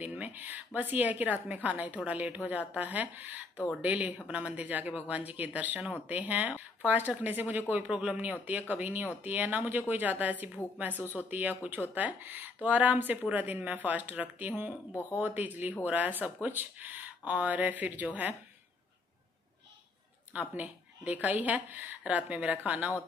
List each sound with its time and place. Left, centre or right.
0.0 s speech: right
7.9 s speech: centre
8.2 s speech: right
11.0 s speech: left
11.2 s speech: right
14.9 s speech: left
15.1 s speech: right
20.3 s speech: right